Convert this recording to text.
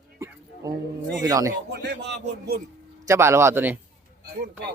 โอ้พี่น้องนี่ จะบาทแล้วว่าตัวนี้